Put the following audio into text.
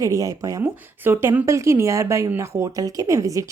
Ready అయిపోయాము. So టెంపుల్కి near by ఉన్న హోటల్కి మేము విజిట్.